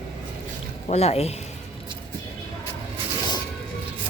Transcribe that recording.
Wala eh.